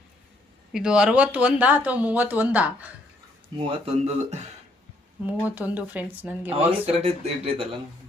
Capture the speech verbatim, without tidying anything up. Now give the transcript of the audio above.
ಇದು ಅರವತ್ತೊಂದಾ ಅಥವಾ ಮೂವತ್ತೊಂದಾ? ಮೂವತ್ತೊಂದು. ಮೂವತ್ತೊಂದು ಫ್ರೆಂಡ್ಸ್ ನನಗೆ. ಅವಾಗಲೇ ಕರೆಕ್ಟ್ ಇಟ್ಟಿದ್ದಲ್ಲ.